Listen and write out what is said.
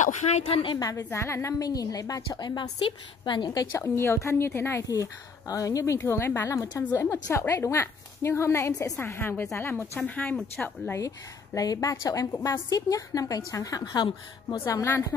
Chậu hai thân em bán với giá là 50.000, lấy 3 chậu em bao ship. Và những cái chậu nhiều thân như thế này thì như bình thường em bán là 150 một chậu đấy, đúng không ạ? Nhưng hôm nay em sẽ xả hàng với giá là 120 một chậu, lấy 3 chậu em cũng bao ship nhá. 5 cánh trắng hạng hồng, một dòng lan hoa.